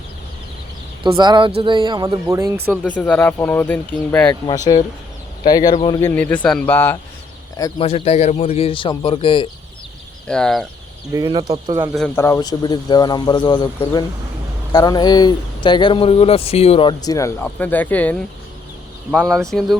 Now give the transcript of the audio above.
তো যারা হচ্ছে যে আমাদের বোর্ডিং চলতেছে, যারা 15 দিন কিংবা এক মাসের টাইগার মুরগি নিতে চান বা এক মাসের টাইগার মুরগির সম্পর্কে বিভিন্ন তথ্য জানতে চান, তারা অবশ্যই ভিডিও দেওয়া নাম্বারে যোগাযোগ করবেন। কারণ এই টাইগার মুরগিগুলো পিওর অরিজিনাল। আপনি দেখেন বাংলাদেশে কিন্তু।